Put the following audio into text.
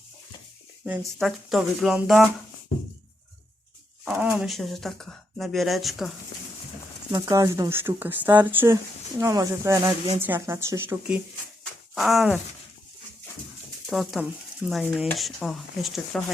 Więc tak to wygląda. O, myślę, że taka nabiereczka na każdą sztukę starczy. No może to jednak więcej jak na trzy sztuki, ale to tam najmniejsze. O, jeszcze trochę.